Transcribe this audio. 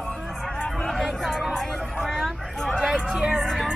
DJ Cole on Instagram, J Cherry on.